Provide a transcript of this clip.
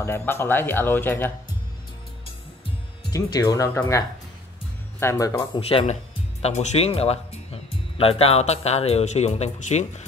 Đẹp bác còn lấy thì alo cho em nha. 9.500.000. Đây mời các bác cùng xem này. Tăng vô xuyến nè bác. Đời cao tất cả đều sử dụng tăng vô xuyến.